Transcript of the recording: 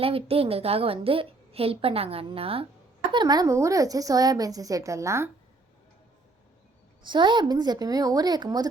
எல்லாம் விட்டு எங்களுக்காக வந்து ஹெல்ப் பண்ணாங்க அண்ணா. அப்புறமா நம்ம ஊற வச்சு சோயா பீன்ஸை சேர்த்துடலாம். சோயா பீன்ஸ் எப்பயுமே ஊற வைக்கும் போது.